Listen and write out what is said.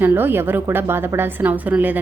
ఎవరు కూడా బాధపడాల్సిన అవసరం లేదండి.